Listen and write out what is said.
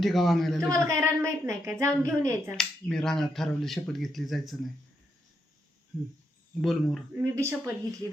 ठिकाव आणायला. तुम्हाला काय रान माहित नाही काय? जाऊन घेऊन यायचा. मी रानात ठरवले, शपथ घेतली, जायचं नाही. बोल मोर. मी बी शपथ घेतली.